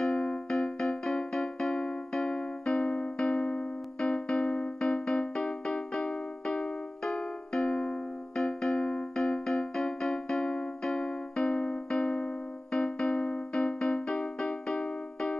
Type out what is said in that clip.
(no speech)